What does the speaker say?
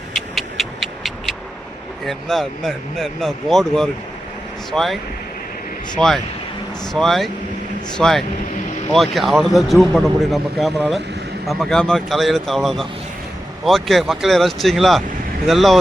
என்ன என்ன என்ன என்ன போர்டு பாருங்க. ஸ்வாய் ஸ்வாய் ஸ்வாய் ஸ்வாய். ஓகே, அவ்வளோதான் ஜூம் பண்ண முடியும் நம்ம கேமராவில். நம்ம கேமராவுக்கு தலையெழுத்து அவ்வளோதான். ஓகே மக்களை, ரசிச்சிங்களா? இதெல்லாம்.